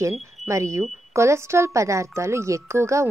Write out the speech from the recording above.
మరియు కొలెస్ట్రాల్ పదార్థాలు ఎక్కువగా.